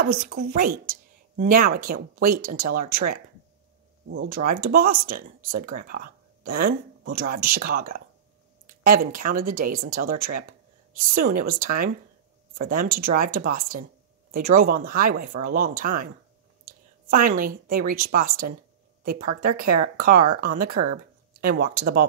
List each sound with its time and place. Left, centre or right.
0.0 s speech: right
4.1 s speech: right
5.9 s a sound: right
6.6 s speech: right
17.1 s speech: right
19.5 s speech: right